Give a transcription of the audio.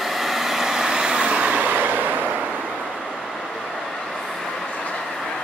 (no speech)